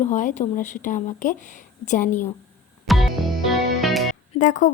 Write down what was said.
হয় তোমরা সেটা আমাকে জানিও। দেখো।